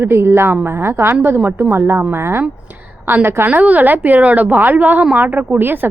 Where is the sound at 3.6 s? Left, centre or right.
Right.